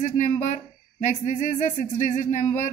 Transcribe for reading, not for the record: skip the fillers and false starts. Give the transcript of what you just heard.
Number. Next this is the 6 digit number.